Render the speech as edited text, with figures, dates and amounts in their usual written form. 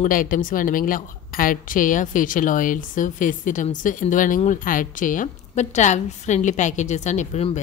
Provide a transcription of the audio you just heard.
കൂടെ ഐറ്റംസ് വേണമെങ്കിൽ ആഡ് ചെയ്യാം. Facial oils, face serums എന്ത് വേണമെങ്കിലും ആഡ് ചെയ്യാം. But travel friendly packages ആണ് എപ്പോഴും.